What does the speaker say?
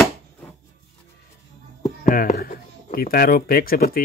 Nah, kita robek seperti